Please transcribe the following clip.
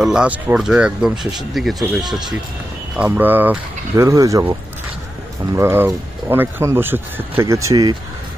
Last পর্যায়ে একদম শেষের দিকে চলে এসেছি। আমরা বের হয়ে যাব। আমরা অনেকক্ষণ বসে থেকেছি।